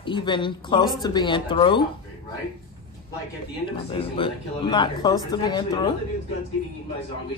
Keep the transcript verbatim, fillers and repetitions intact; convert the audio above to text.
Even close to being through. Right? Like at the end of the season, but I'm not close to being through.